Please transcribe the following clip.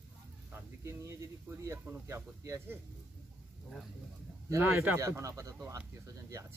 তাদেরকে নিয়ে যদি করি, কোনো কি আপত্তি আছে? না, এটা এখন আপাতত আত্মীয় স্বজন যে আছে।